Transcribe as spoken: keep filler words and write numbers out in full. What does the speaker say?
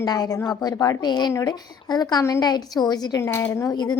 ഉണ്ടായിരുന്നു. അപ്പോൾ ഒരുപാട് പേര് എന്നോട് അതിൽ കമൻറ്റായിട്ട് ചോദിച്ചിട്ടുണ്ടായിരുന്നു, ഇത്.